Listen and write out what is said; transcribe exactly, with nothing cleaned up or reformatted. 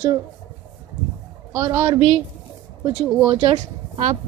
और और भी कुछ वाउचर्स आप।